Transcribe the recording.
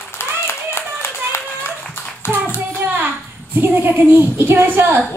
はい、ありがとうございます。さあ、それでは次の曲に行きましょう。